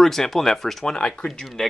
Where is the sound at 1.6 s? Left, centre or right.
Centre.